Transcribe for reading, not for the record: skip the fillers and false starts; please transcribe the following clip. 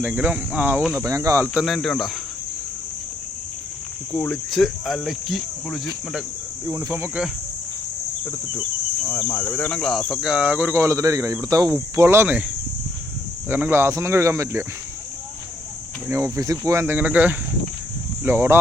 എന്തെങ്കിലും ആവുമെന്ന്. അപ്പം ഞാൻ കാലത്ത് തന്നെ എനിക്ക് കണ്ട കുളിച്ച് അലക്കി കുളിച്ച് മറ്റേ യൂണിഫോമൊക്കെ എടുത്തിട്ടു. മഴ പെയ്ത കാരണം ഗ്ലാസ്സൊക്കെ ആകെ ഒരു കോലത്തിലായിരിക്കണം. ഇവിടുത്തെ ഉപ്പുവെള്ളമാന്നേ, അത് കാരണം ഗ്ലാസ്സൊന്നും കഴുകാൻ പറ്റില്ല. പിന്നെ ഓഫീസിൽ പോകാൻ എന്തെങ്കിലുമൊക്കെ ലോഡാ.